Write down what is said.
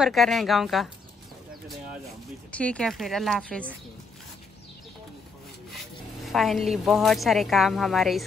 कर रहे हैं गांव का। ठीक है फिर, अल्लाह हाफिज़। फाइनली बहुत सारे काम हमारे इस।